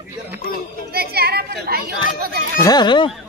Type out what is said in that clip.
बेचारा अपन भाइयों को अरे अरे।